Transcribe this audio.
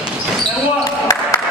And one.